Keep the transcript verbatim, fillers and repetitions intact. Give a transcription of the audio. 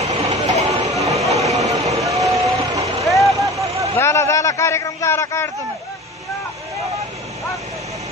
झाला झाला कार्यक्रम झाला, काय अडचण नाही.